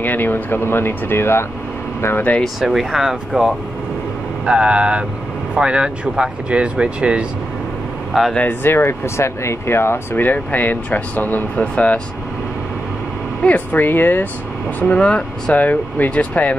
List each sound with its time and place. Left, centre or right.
0.0 s speech: left
2.4 s speech: centre
8.6 s speech: left
11.5 s speech: centre
13.4 s speech: left
14.8 s speech: left
15.6 s speech: left